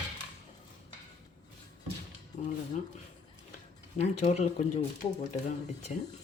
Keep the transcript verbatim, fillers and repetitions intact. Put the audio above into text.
அவ்வளோதான். நான் சோறில் கொஞ்சம் உப்பு போட்டு தான் வடித்தேன்.